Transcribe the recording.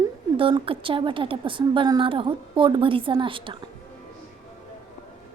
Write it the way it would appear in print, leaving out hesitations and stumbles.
दोन कच्च्या बटाट्यापासून बनवणार आहोत पोटभरीचा नाश्ता.